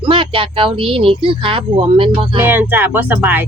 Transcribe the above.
มาจากเกาหลีนี่คือขาบวมแม่นบ่คะ แม่นจ้ะบ่สบาย